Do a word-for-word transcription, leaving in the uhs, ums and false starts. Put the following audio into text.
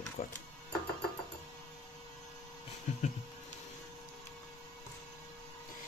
Oh Gott.